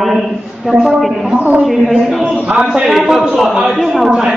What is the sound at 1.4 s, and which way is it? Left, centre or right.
Music, right.